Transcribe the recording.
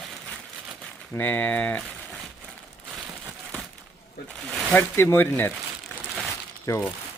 ને ફરતી મોરનેર જોવો.